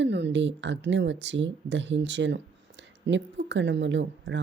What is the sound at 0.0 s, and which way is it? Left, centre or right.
Speech, right.